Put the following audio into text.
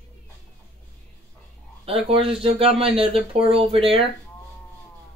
And of course, I still got my nether portal over there.